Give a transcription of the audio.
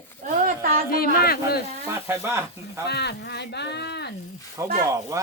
เออ ตา ดีมากเลย ป้าไทยบ้านครับ ป้าท้ายบ้าน เขาบอกว่า